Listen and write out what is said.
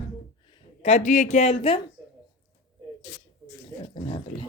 Kadü'ye geldim. Bakın ha böyle.